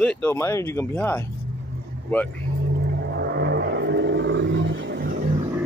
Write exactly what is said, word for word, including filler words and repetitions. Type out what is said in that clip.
Lit though, my energy gonna be high. But.